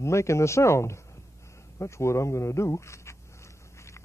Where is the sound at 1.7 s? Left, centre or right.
Left.